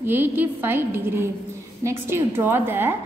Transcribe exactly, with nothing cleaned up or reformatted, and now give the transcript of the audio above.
eighty-five degree. Next you draw the